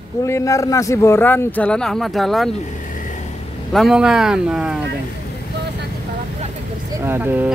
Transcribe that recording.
Kuliner nasi boran Jalan Ahmad Dahlan, Lamongan. Nah, aduh.